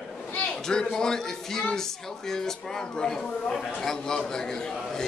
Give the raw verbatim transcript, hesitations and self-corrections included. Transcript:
A dream opponent, if he was healthy in his prime, Bret Hart. I love that guy.